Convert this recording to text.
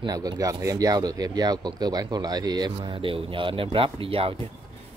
Nào gần gần thì em giao được thì em giao, còn cơ bản còn lại thì em đều nhờ anh em Grab đi giao chứ.